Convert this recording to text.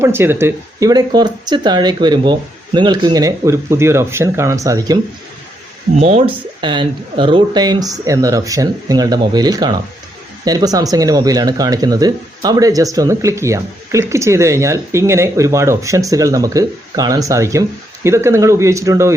Open ചെയ്തിട്ട് ഇവിടെ കുറച്ച് താഴേക്ക് വരുമ്പോൾ നിങ്ങൾക്ക് ഇങ്ങനെ ഒരു പുതിയൊരു ഓപ്ഷൻ കാണാൻ സാധിക്കും. മോഡ്സ് ആൻഡ് റൂട്ടൈൻസ് എന്നൊരു ഓപ്ഷൻ നിങ്ങളുടെ മൊബൈലിൽ കാണാം. ഞാനിപ്പോൾ സാംസങ്ങിന്റെ മൊബൈലാണ് കാണിക്കുന്നത്. അവിടെ ജസ്റ്റ് ഒന്ന് ക്ലിക്ക് ചെയ്യാം. ക്ലിക്ക് ചെയ്ത് കഴിഞ്ഞാൽ ഇങ്ങനെ ഒരുപാട് ഓപ്ഷൻസുകൾ നമുക്ക് കാണാൻ സാധിക്കും. ഇതൊക്കെ നിങ്ങൾ ഉപയോഗിച്ചിട്ടുണ്ടോ?